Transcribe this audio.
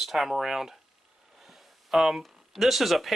Time around. This is a